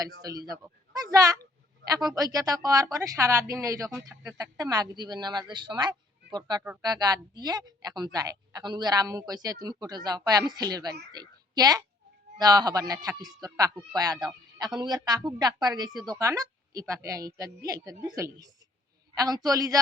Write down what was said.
বাড়ি চলে যাবো। কয়, যা। এখন ওই কথা কওয়ার পরে সারাদিন এইরকম থাকতে থাকতে মাগরিবের নামাজের সময় বোরকা টোরকা গা দিয়ে এখন যায়। এখন উয়ার আম্মু কইছে তুমি কোটে যাও? কয় আমি ছেলের বাড়ি যাই। কে যাওয়া হবার না, থাকিস, তোর কাকুক কয়া দাও। এখন উয়ার কাকুক ডাকবার গেছে দোকানত, এই পাকে এই পাক দিয়ে এই পাক দিয়ে চলে গেছে। এখন চলি।